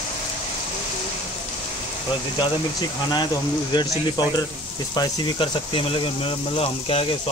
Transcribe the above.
थोड़ा ज़्यादा मिर्ची खाना है तो हम red chilli powder spicy भी कर सकते हैं। मतलब हम क्या है कि।